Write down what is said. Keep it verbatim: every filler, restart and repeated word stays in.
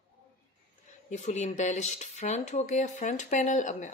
ये fully embellished front हो गया, फ्रंट पैनल। अब मैं।